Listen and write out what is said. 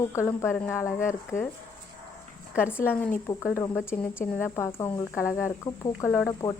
பூக்களும் பாருங்கள் அழகாக இருக்குது. கரிசலாங்கண்ணி பூக்கள் ரொம்ப சின்ன சின்னதாக பார்க்க உங்களுக்கு அழகாக இருக்கும். பூக்களோட போட்டு.